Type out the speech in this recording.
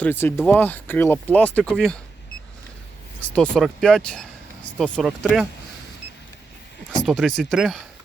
32, крила пластикові, 145, 143, 133.